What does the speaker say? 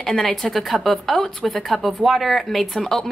And then I took a cup of oats with a cup of water, made some oatmeal.